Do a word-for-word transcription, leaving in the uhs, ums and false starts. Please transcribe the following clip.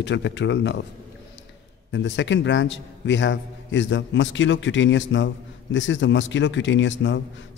Lateral pectoral nerve. Then the second branch we have is the musculocutaneous nerve. This is the musculocutaneous nerve.